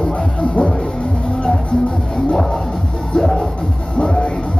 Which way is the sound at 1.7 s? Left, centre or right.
Centre.